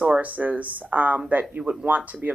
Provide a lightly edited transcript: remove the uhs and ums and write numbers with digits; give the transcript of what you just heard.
Resources that you would want to be